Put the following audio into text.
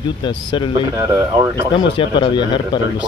Utah, Salt Lake. Estamos ya para viajar para Los